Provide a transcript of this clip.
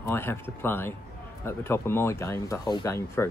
I have to play at the top of my game the whole game through.